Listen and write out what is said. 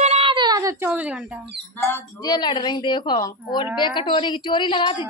24 घंटा। ये लड़ रही देखो, और बे कटोरी की चोरी लगा दी।